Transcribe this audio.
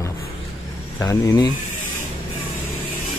Dan ini.